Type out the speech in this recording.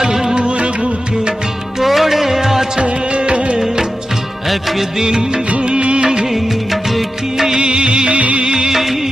বালুর বুকে পড়ে আছে। একদিন ঘুম ভেঙে দেখি।